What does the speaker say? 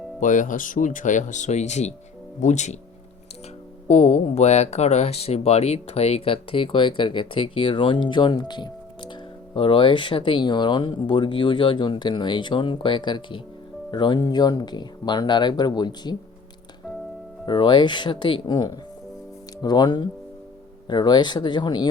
বয় হস্যু ঝয় হস্যই ঝি, বুঝি। ও বয়াকার হস্যে বাড়ি থয়কার থেকে কয়কারকে থেকে রঞ্জনকে। রয়ের সাথে ইয়রন বর্গীয় জ যন্ত্রের নয় জন কয়েকার কি রঞ্জনকে। বানানটা আরেকবার বলছি, রয়ের সাথে উ রন, রয়ের সাথে যখন।